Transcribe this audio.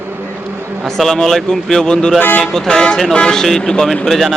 আসসালামু আলাইকুম প্রিয় বন্ধুরা, কে কোথায় আছেন অবশ্যই একটু কমেন্ট করে জানাবেন।